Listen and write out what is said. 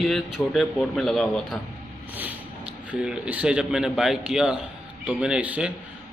ये छोटे पॉट में लगा हुआ था। फिर इसे जब मैंने बाय किया तो मैंने इसे